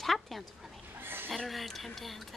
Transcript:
Tap dance for me. I don't know how to tap dance.